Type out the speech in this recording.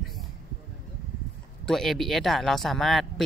ตัว ABS อ่ะเราสามารถปิด